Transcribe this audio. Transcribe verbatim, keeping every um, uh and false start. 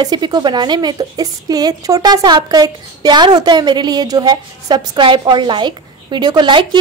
Recipe को बनाने में, तो इसलिए छोटा सा आपका एक प्यार होता है मेरे लिए जो है सब्सक्राइब और लाइक। वीडियो को लाइक।